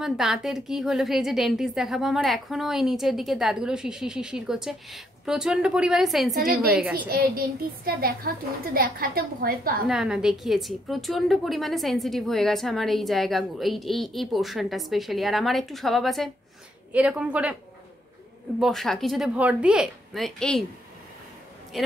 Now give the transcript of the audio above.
আমার দাঁতের কি হলো, সেই যে ডেন্টিস্ট দেখাবো, আমার এখনও এই নিচের দিকে দাঁতগুলো শিরশির শিরশির করছে, প্রচন্ড পরিমাণে সেন্সিটিভ হয়ে গেছে। ডেন্টিস্টটা দেখাও, তুমি তো দেখাতে ভয় পাও। না না দেখিয়েছি, প্রচন্ড পরিমাণে সেন্সিটিভ হয়ে গেছে আমার এই জায়গাগুলো, এই এই এই পোর্শনটা স্পেশালি। আর আমার একটু স্বভাব আছে এরকম করে বসা, কিছুতে ভর দিয়ে, মানে এই।